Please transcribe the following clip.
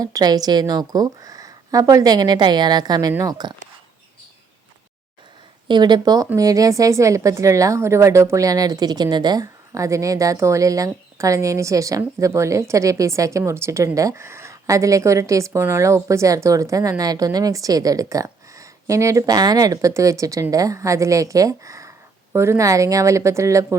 Try ചെയ്ത് നോക്കൂ. അപ്പോൾ ഇതെങ്ങനെ തയ്യാറാക്കാമെന്ന് നോക്കാം. ഇവിടെ ഇപ്പോൾ മീഡിയം സൈസ് വലിപ്പത്തിലുള്ള ഒരു വടുവപ്പുളിയാണ് എടുത്തിരിക്കുന്നത്. അതിനെ ഇതാ തോലെല്ലാം കളഞ്ഞതിന് ശേഷം ഇതുപോലെ ചെറിയ പീസാക്കി മുറിച്ചിട്ടുണ്ട്. അതിലേക്ക് ഒരു ടീസ്പൂണോളം ഉപ്പ് ചേർത്ത് കൊടുത്ത് നന്നായിട്ടൊന്ന് മിക്സ് ചെയ്തെടുക്കാം. ഇനി ഒരു പാൻ അടുപ്പത്ത് വെച്ചിട്ടുണ്ട്. അതിലേക്ക് ഒരു നാരങ്ങ വലിപ്പത്തിലുള്ള പുളി.